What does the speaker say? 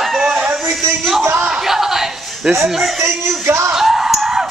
Boy, everything you got. This is everything you got.